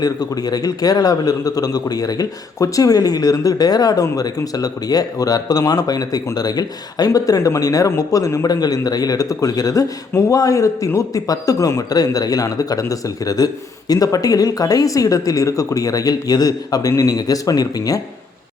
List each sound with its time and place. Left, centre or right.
0.0 s speech: left
8.4 s speech: left